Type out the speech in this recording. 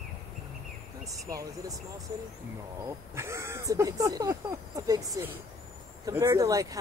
Not small. Is it a small city? No. It's a big city. It's a big city. Compared to like